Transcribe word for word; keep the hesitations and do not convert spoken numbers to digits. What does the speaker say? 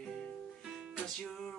'Cause you're